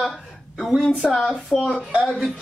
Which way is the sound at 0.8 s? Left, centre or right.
Centre.